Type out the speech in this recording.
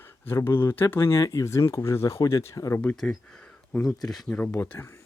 Зробили утеплення і взимку вже заходять робити внутрішні роботи.